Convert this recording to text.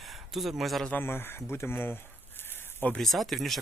Тут ми зараз з вами будемо обрізати, вірніше.